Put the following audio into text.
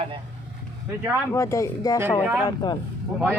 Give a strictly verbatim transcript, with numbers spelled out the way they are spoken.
ว่าจะย้ายเข้าตลาดก่อน ขอ